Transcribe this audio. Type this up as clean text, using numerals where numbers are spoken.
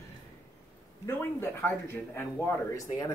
Knowing that hydrogen and water is the